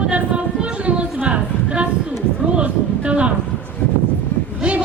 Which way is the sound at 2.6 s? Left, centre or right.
Right.